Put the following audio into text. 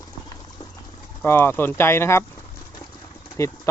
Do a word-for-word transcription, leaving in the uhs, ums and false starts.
ก็สนใจนะครับ ติด